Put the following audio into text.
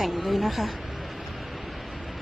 งเลยนะคะ